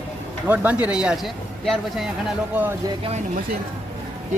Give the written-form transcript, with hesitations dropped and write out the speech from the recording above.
લોટ બાંધી રહ્યા છે. ત્યાર પછી અહીંયા ઘણા લોકો જે કહેવાય ને મશીન.